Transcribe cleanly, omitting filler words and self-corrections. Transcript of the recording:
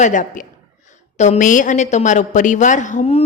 આપ્યા. તમે અને તમારો પરિવાર.